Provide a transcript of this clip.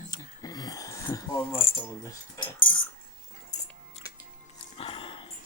Olmazsa olur.